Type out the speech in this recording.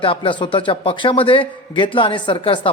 आपल्या स्वतःच्या पक्षामध्ये घेतलं आणि सरकार स्थापन.